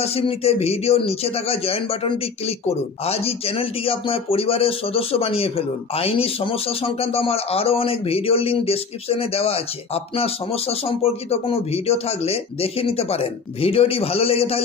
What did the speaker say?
নিতে ভিডিওর নিচে থাকা জয়েন বাটনটি ক্লিক করুন। আজই চ্যানেলটিকে আপনার পরিবারের সদস্য বানিয়ে ফেলুন। আইনি সমস্যা সংক্রান্ত আমার আরও অনেক ভিডিওর লিঙ্ক ডেসক্রিপশনে দেওয়া আছে। আপনার সমস্যা সম্পর্কিত কোনো ভিডিও থাকলে দেখে নিতে পারেন। ভিডিওটি ভালো লেগে থাকলে।